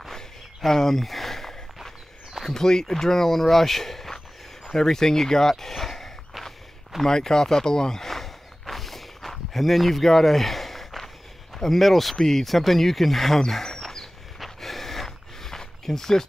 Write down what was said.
Complete adrenaline rush, everything you got, might cough up a lung. And then you've got a middle speed, something you can consistently.